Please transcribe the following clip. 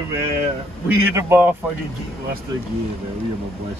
Man, we in the motherfucking Geek Luster again, man. We in my boy.